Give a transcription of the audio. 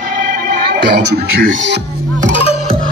Bow to the king.